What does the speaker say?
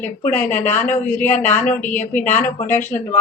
ఎప్పుడైనా nano urea, nano DAP, nano potassium.